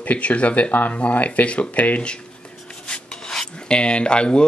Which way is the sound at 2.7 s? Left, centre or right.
Left.